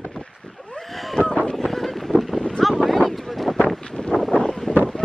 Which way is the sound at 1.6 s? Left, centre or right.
Centre.